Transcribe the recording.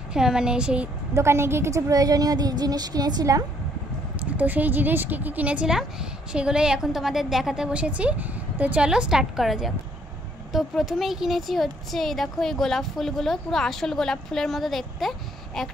মানে সেই দোকানে গিয়ে কিছু প্রয়োজনীয় জিনিস কিনেছিলাম। তো সেই জিনিস কী কী কিনেছিলাম সেগুলোই এখন তোমাদের দেখাতে বসেছি। তো চলো স্টার্ট করা যাক। তো প্রথমেই কিনেছি হচ্ছে এই দেখো এই গোলাপ ফুলগুলো, পুরো আসল গোলাপ ফুলের মতো দেখতে।